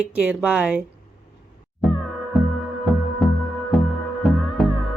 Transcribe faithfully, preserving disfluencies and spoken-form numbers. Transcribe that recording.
Take care, bye.